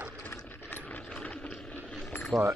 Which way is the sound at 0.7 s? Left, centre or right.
Left.